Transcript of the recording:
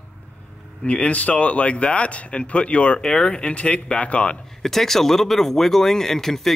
And you install it like that and put your air intake back on. It takes a little bit of wiggling and configuring.